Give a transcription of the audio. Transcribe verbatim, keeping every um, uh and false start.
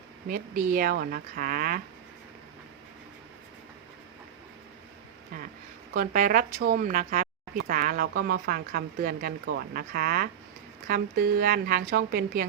เม็ดเดียวนะคะ ก่อนไปรับชมนะคะพี่จ๋าเราก็มาฟังคำเตือนกันก่อนนะคะ คำเตือนทางช่องเป็นเพียง